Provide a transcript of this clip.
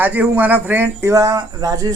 આજે હું મારા ફ્રેન્ડ એવા રાજેશ.